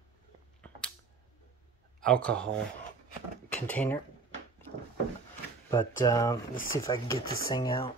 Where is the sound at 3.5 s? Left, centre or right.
Centre.